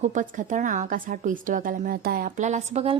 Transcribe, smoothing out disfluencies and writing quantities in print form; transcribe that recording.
खूपच खतरनाक असा ट्विस्ट बघायला मिळत आहे. आपल्याला असं बघायला.